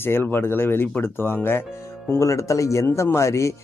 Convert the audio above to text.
செயல்பாடுகளை வெளிப்படுத்துவாங்க, உங்களிடத்துல எந்த மாதிரி.